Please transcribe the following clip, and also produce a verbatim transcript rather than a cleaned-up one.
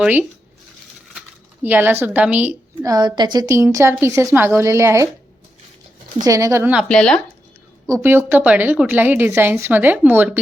यालासुद्धा मी त्याचे तीन चार पीसेस मागवलेले आहेत, जेणेकरून आपल्याला उपयुक्त पडेल कुठल्याही डिझाईन्समध्ये मोर.